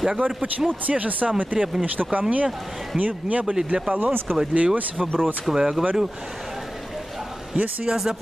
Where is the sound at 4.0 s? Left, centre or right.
Right.